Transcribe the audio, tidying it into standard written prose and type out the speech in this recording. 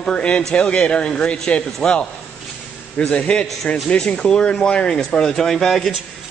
Bumper and tailgate are in great shape as well. There's a hitch, transmission cooler, and wiring as part of the towing package.